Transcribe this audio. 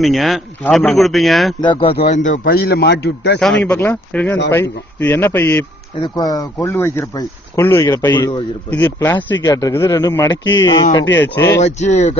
நீங்க எப்படி கொடுப்பீங்க? இந்த பையில மாட்டி விட்டா காமிங்க பார்க்கலாம். இருங்க, இந்த பை இது என்ன பை? இது கொள்ளு வைக்கிற பை. கொள்ளு வைக்கிற பை. இது பிளாஸ்டிக் ஆட்டு இருக்குது, ரெண்டும் மடக்கி கட்டியாச்சு. வச்சு.